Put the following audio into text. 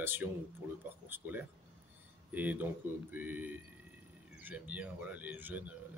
Ou pour le parcours scolaire. Et donc, j'aime bien, voilà, les jeunes.